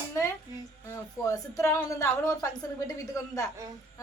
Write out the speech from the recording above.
சித்ராவும் வந்து அவளும் ஒரு ஃபங்க்ஷனுக்கு போயிட்டு வீட்டுக்கு வந்தா.